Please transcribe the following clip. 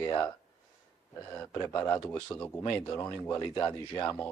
Che ha preparato questo documento, non in qualità, diciamo,